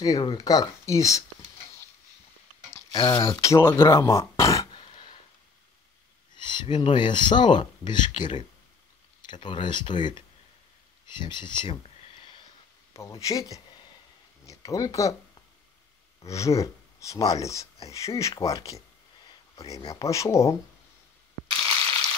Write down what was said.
Как из килограмма свиное сало без шкиры, которое стоит 77, получить не только жир, смалец, а еще и шкварки. Время пошло.